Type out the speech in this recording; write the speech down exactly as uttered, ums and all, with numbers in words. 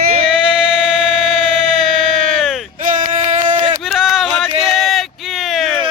एकविरा माते की.